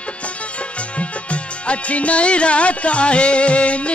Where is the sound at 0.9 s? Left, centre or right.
Left.